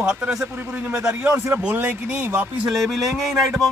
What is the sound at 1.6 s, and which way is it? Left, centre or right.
Speech, centre.